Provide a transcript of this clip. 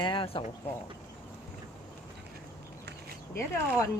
วสองฟอง เดี๋ยวโดน